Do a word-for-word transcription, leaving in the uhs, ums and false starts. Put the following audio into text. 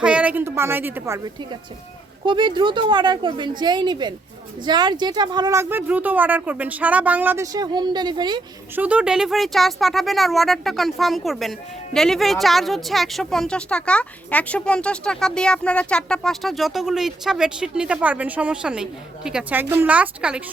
ভাইয়ারা কিন্তু বানাই দিতে পারবে। ঠিক আছে, খুবই দ্রুত অর্ডার করবেন, যেই নেবেন, যার যেটা ভালো লাগবে দ্রুত অর্ডার করবেন। সারা বাংলাদেশে হোম ডেলিভারি, শুধু ডেলিভারি চার্জ পাঠাবেন আর অর্ডারটা কনফার্ম করবেন। ডেলিভারি চার্জ হচ্ছে একশো পঞ্চাশ টাকা। একশো পঞ্চাশ টাকা দিয়ে আপনারা চারটা পাঁচটা যতগুলো ইচ্ছা বেডশিট নিতে পারবেন, সমস্যা নেই। ঠিক আছে, একদম লাস্ট কালেকশন।